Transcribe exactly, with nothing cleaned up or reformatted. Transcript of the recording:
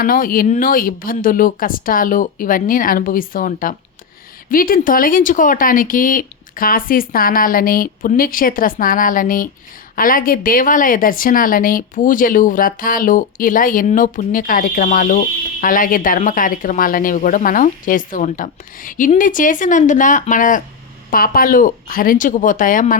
మనం ఎన్నో ఇబ్బందులు, కష్టాలు ఇవన్నీ అనుభవిస్తూ ఉంటాం. వీటిని తొలగించుకోవటానికి కాశీ స్నానాలని, పుణ్యక్షేత్ర స్నానాలని, అలాగే దేవాలయ దర్శనాలని, పూజలు, వ్రతాలు, ఇలా ఎన్నో పుణ్య కార్యక్రమాలు, అలాగే ధర్మ కార్యక్రమాలు అనేవి కూడా మనం చేస్తూ ఉంటాం. ఇన్ని చేసినందున మన పాపాలు హరించుకుపోతాయా? మన